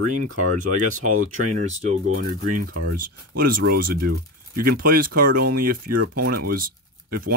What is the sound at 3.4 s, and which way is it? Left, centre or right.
Speech, right.